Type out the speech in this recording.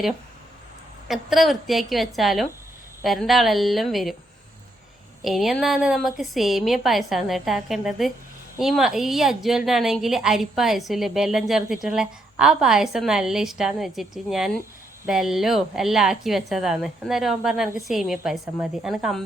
വരും. എത്ര വൃത്തിയാക്കി വെച്ചാലും വരേണ്ട ആളെല്ലാം വരും. ഇനി എന്നാണ് നമുക്ക് സേമിയ പായസമാണ് കേട്ടോ ആക്കേണ്ടത്. ഈ അജ്വലിനാണെങ്കിൽ അരിപ്പായസമില്ലേ, വെല്ലം ചേർത്തിട്ടുള്ള ആ പായസം നല്ല ഇഷ്ടമാണെന്ന് വെച്ചിട്ട് ഞാൻ വെല്ലവും എല്ലാം ആക്കി വെച്ചതാണ്. അന്നേരം അവൻ പറഞ്ഞ എനിക്ക് സേമിയ പായസം മതി, എനിക്ക്.